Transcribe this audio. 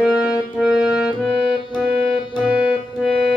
(no speech)